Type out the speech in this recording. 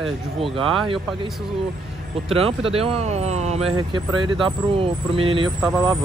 Divulgar, e eu paguei isso, o trampo e ainda dei uma RQ pra ele dar pro menininho que tava lavando.